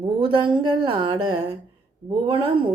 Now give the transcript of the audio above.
பூதங்கள் ஆட புவனம்.